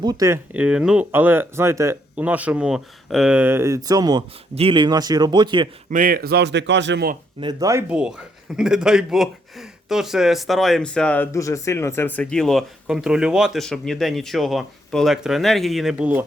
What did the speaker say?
Бути. Ну, але знаєте, у нашому цьому ділі, в нашій роботі ми завжди кажемо: не дай Бог, не дай Бог. Тож стараємося дуже сильно це все діло контролювати, щоб ніде нічого по електроенергії не було.